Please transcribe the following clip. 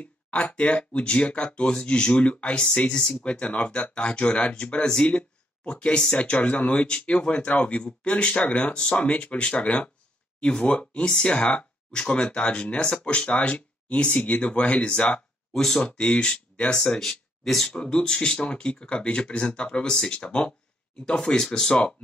até o dia 14 de julho, às 6h59 da tarde, horário de Brasília, porque às 7 horas da noite eu vou entrar ao vivo pelo Instagram, somente pelo Instagram, e vou encerrar os comentários nessa postagem e em seguida eu vou realizar os sorteios desses produtos que estão aqui que eu acabei de apresentar para vocês, tá bom? Então foi isso, pessoal.